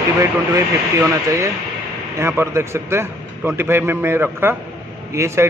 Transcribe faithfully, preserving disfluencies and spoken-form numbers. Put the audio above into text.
By twenty by fifty होना चाहिए। यहाँ पर देख सकते हैं ट्वेंटी फाइव में मैं रखा, ये साइड।